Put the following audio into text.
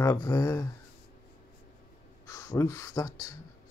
Have proof that.